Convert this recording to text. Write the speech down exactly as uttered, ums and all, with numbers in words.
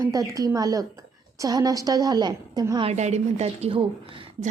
म्हणतात की मालक, चहा नाश्ता झालाय. तेव्हा डॅडी म्हणतात की हो.